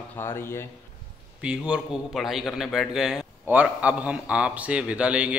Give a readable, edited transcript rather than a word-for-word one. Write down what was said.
खा रही है। पीहू और कुहू पढ़ाई करने बैठ गए हैं और अब हम आपसे विदा लेंगे।